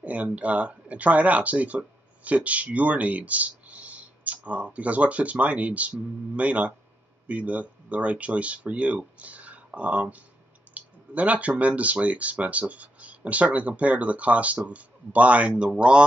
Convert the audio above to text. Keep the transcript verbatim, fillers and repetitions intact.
and, uh, and try it out. See if it fits your needs. Uh, because what fits my needs may not be the, the right choice for you. Um, they're not tremendously expensive, and certainly compared to the cost of buying the wrong